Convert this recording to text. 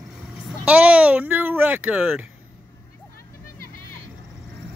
Oh, new record.